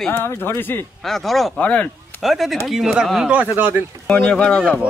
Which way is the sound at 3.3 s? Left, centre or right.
Right.